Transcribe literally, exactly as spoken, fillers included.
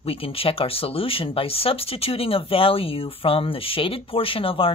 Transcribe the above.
We can check our solution by substituting a value from the shaded portion of our